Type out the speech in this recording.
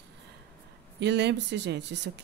E lembre-se, gente, isso aqui.